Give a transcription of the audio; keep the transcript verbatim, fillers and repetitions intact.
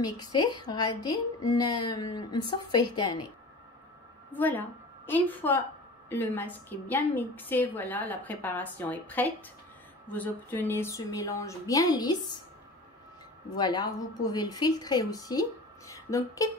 Mixé, غادي نصفيه تاني. Voilà, une fois le masque est bien mixé, voilà, la préparation est prête. Vous obtenez ce mélange bien lisse. Voilà, vous pouvez le filtrer aussi. Donc.